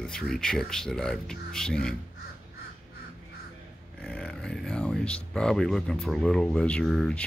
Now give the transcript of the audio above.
The three chicks that I've seen. And right now he's probably looking for little lizards.